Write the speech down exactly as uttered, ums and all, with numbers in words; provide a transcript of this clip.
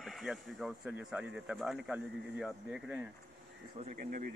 पच्चीस H P का, उससे ये सारी रेता बाहर निकाली गई है। ये आप देख रहे हैं, इस फसल के अंदर भी।